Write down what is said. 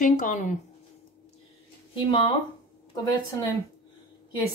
Ենք անում։ Հիմա կվերցնեմ ես։